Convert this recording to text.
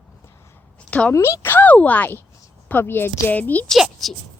To Mikołaj, powiedzieli dzieci.